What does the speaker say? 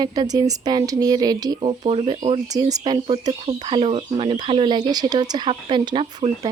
একটা jeans pant নিয়ে ready, ও পরবে। ওর জিন্স প্যান্ট পরতে খুব ভালো, মানে ভালো লাগে। সেটা হচ্ছে হাফ প্যান্ট না, ফুল প্যান্ট।